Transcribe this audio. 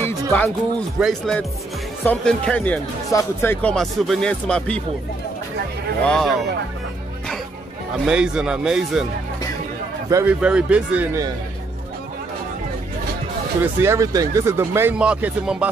Bangles, bracelets, something Kenyan, so I could take home my souvenirs to my people. Wow. Amazing, amazing. Very, very busy in here. You can see everything. This is the main market in Mombasa.